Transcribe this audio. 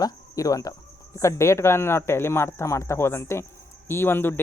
ಇರುವಂಥವು. ಈಗ ಡೇಟ್ಗಳನ್ನು ನಾವು ಟ್ಯಾಲಿ ಮಾಡ್ತಾ ಮಾಡ್ತಾ ಹೋದಂತೆ ಈ ಒಂದು.